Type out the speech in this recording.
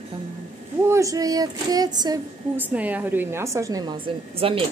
Боже, яке це вкусне. Я говорю, і м'яса ж нема, заметь.